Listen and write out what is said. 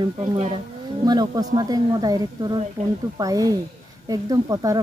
Méla okosmate ngo directoror phone-tu payei, ekdom potaror.